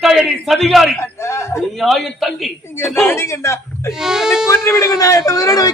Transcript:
சதிகாரி, நீ என் தங்கி. நீங்க என்ன அடிங்கண்ணா, என்னை கொன்று விடுங்கண்ணா, என்ன உயிரோட.